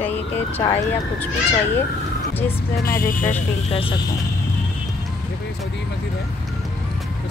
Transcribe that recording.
चाहिए कि चाय या कुछ भी चाहिए जिससे मैं रिफ़्रेश फील कर सकूँ। देखो ये सऊदी मस्जिद है।